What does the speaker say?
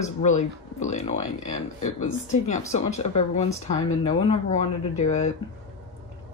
Was really, really annoying, and it was taking up so much of everyone's time and no one ever wanted to do it.